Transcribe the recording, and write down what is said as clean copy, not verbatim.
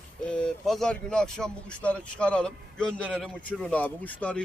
Pazar günü akşam bu kuşları çıkaralım. Gönderelim, uçurun abi. Kuşları.